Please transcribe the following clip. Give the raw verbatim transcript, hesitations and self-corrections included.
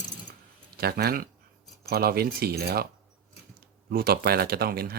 จากนั้นพอเราเว้น สี่ แล้ว รูต่อไปเราจะต้องเว้น